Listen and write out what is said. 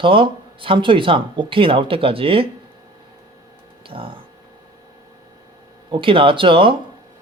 3초 이상 OK 나올 때까지. 자, OK 나왔죠?